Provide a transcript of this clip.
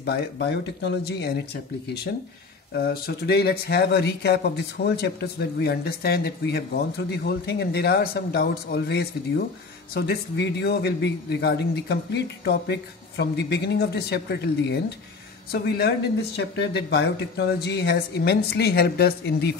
Biotechnology and its application. So today let's have a recap of this whole chapter so that we understand that we have gone through the whole thing, and there are some doubts always with you. So this video will be regarding the complete topic from the beginning of this chapter till the end. So we learned in this chapter that biotechnology has immensely helped us in the